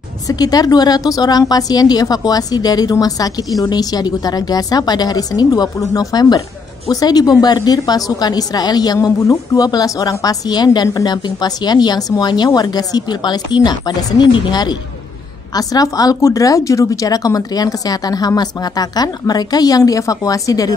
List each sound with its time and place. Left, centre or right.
0.3 s a woman's voice: left
10.9 s a woman's voice: left
11.2 s a woman's voice: left
15.5 s a woman's voice: left